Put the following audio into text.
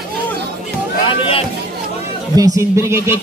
Besin binigay kay